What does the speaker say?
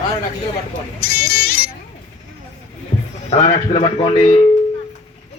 అక్షతలు పట్టుకోండి. తలా నక్షత్రాలు పట్టుకోండి.